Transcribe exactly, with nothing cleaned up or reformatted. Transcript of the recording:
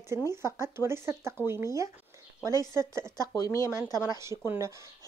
التلميذ فقط وليست تقويمية، وليست تقويمية، معناتها ما راحش يكون.